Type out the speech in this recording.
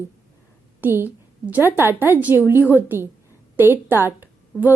ती ज्या ताटात जेवली होती ते ताट व.